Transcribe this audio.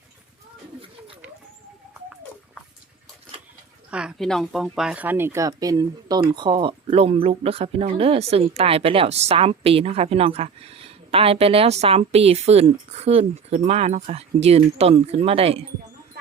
ค่ะ พี่น้องปองปายค่ะ นี่ก็เป็นต้นค้อล้มลุกเด้อค่ะพี่น้องเด้อ ซึ่งตายไปแล้ว 3 ปีนะคะ พี่น้องค่ะ ตายไปแล้ว 3 ปี ฟื้นคืนขึ้นมาเนาะค่ะ ยืนต้นขึ้นมาได้